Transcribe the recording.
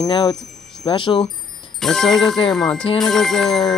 Know it's special. Minnesota goes there, Montana goes there.